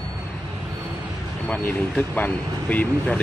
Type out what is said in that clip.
Các bạn nhìn hình thức bàn phím cho.